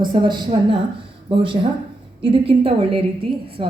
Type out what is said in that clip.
ಹೊಸ ವರ್ಷವನ್ನು ಬಹುಶಃ ಇದಕ್ಕಿಂತ ಒಳ್ಳೆಯ ರೀತಿ.